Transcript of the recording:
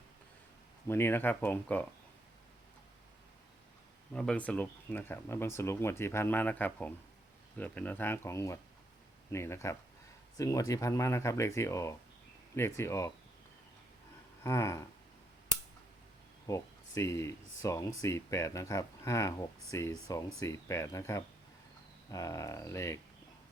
มื้อนี้นะครับผมก็ มาเบิ่งสรุปนะครับ มาเบิ่งสรุปงวดที่ผ่านมานะครับ ผมเพื่อเป็นแนวทางของงวด นี่นะครับ ซึ่งงวดที่ผ่านมานะครับ เลขที่ออก 564248นะครับ564248นะครับ เลข